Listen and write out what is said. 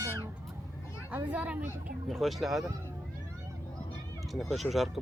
Але зараз ми таке. Не хочеш лягати? Чи не хочеш, щоб жарко?